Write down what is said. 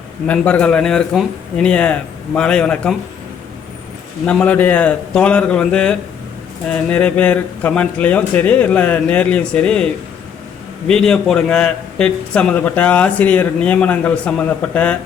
நண்பர்கள் அனைவருக்கும் இனிய மாலை வணக்கம். நம்மளுடைய தோழர்கள் வந்து நிறைய பேர் கமெண்ட்லேயும் சரி, இல்லை நேர்லேயும் சரி, வீடியோ போடுங்க, டெட் சம்மந்தப்பட்ட ஆசிரியர் நியமனங்கள் சம்மந்தப்பட்ட.